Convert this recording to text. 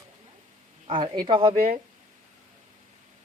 আর এটা হবে।